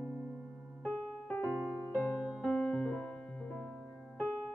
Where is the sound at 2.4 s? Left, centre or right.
Centre.